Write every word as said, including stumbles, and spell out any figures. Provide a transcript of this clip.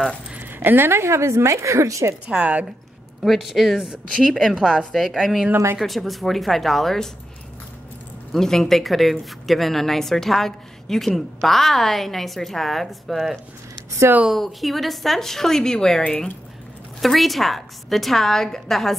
And then I have his microchip tag, which is cheap and plastic. I mean, the microchip was forty-five dollars. You think they could have given a nicer tag? You can buy nicer tags, but... So he would essentially be wearing three tags. The tag that has